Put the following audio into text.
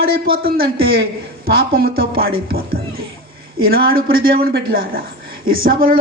పాడైపోతుందంటే పాపముతో పాడైపోతుంది. ఈనాడు ప్రియ దేవుని బిడ్డలారా, ఈ సభలో.